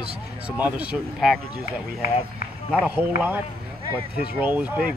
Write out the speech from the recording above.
Some other certain packages that we have. Not a whole lot, but his role is big.